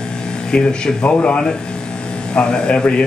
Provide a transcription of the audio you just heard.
Either should vote on it, on every